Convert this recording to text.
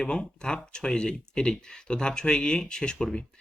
এবং ধাপ 6-এ যাই, এটাই। তো ধাপ 6-এ গিয়ে শেষ করবে।